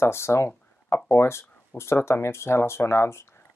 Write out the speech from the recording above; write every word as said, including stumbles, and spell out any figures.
Após os tratamentos relacionados.